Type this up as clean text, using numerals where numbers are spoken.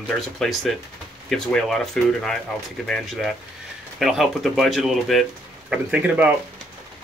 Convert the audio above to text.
There's a place that gives away a lot of food, and I'll take advantage of that. That'll help with the budget a little bit. I've been thinking about